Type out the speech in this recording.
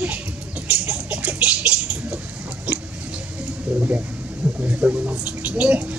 ទៅមក។